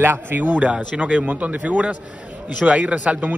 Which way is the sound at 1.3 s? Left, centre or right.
Right.